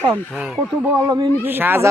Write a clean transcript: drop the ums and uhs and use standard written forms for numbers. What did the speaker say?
কুতুব আলমিন।